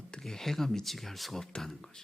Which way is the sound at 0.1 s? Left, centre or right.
Centre.